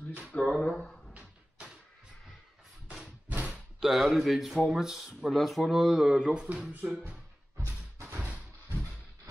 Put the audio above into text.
Lige skal gøre nu. Der er lidt ensformigt, men lad os få noget luft og lys ind.